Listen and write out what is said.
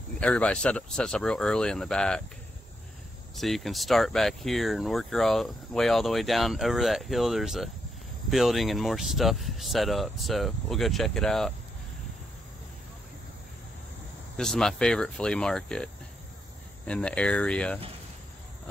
Everybody sets up real early in the back. So you can start back here and work your way all the way down over that hill. There's a building and more stuff set up, so we'll go check it out. This is my favorite flea market in the area.